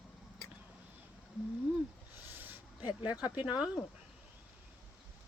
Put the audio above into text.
เผ็ดเลยค่ะพี่น้อง